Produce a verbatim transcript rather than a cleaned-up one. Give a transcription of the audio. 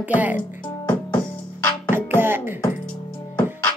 Got, I got.